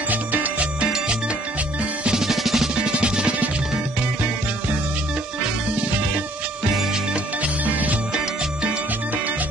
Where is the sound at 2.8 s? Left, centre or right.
Right.